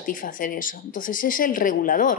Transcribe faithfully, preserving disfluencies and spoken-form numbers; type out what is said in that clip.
Satisfacer eso. Entonces es el regulador.